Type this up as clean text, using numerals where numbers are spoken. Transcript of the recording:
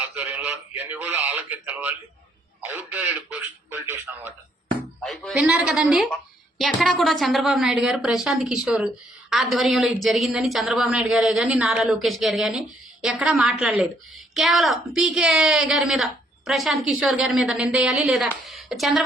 ఆధ్వర్యంలో ఇవన్నీ కూడా వాళ్ళకే తెలవాలి. Out dated politician అనమాట. విన్నారు కదండి, ఎక్కడా కూడా చంద్రబాబు నాయుడు గారు ప్రశాంత్ కిషోర్ ఆధ్వర్యంలో ఇది జరిగిందని చంద్రబాబు నాయుడు గారే కానీ నారా లోకేష్ గారు కానీ ఎక్కడా మాట్లాడలేదు. కేవలం పీకే గారి మీద, ప్రశాంత్ కిషోర్ గారి మీద నిందేయాలి లేదా చంద్రబాబు.